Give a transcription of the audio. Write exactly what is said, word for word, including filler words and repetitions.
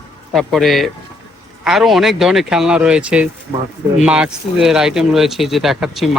তারপরে আরো অনেক ধরনের খেলনা রয়েছে, মাস্কের আইটেম রয়েছে, যে দেখাচ্ছি।